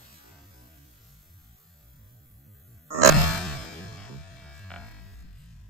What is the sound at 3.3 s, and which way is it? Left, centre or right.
Music, centre.